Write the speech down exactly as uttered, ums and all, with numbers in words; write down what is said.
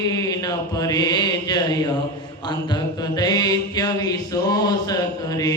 ન પરે જય અંધક દૈત્ય વિશોષ કરે.